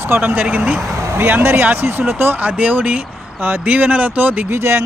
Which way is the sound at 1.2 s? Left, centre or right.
Right.